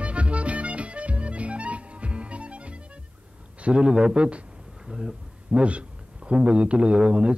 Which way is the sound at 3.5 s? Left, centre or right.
Right.